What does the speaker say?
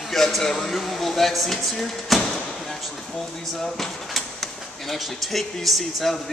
You've got removable back seats here. You can actually fold these up and actually take these seats out of the